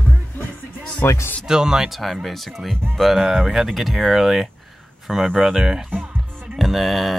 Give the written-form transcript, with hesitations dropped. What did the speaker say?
It's like still nighttime basically, but we had to get here early for my brother, and then